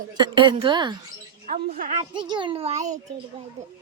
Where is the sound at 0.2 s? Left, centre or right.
Centre.